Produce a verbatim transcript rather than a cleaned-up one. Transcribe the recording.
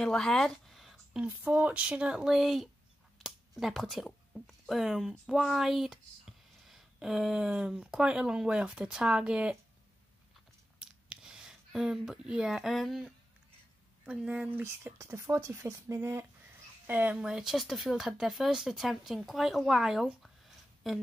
Ahead. Unfortunately, they put it um, wide, um, quite a long way off the target. Um, but yeah, um, and then we skipped to the forty-fifth minute, um, where Chesterfield had their first attempt in quite a while. And